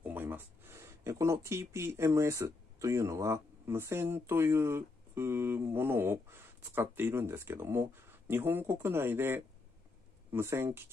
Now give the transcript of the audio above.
思います。この TPMS というのは無線というものを使っているんですけども、日本国内で無線機器